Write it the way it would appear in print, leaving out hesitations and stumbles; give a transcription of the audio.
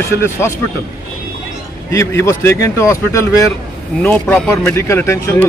Specialist hospital. He was taken to hospital where no proper medical attention was.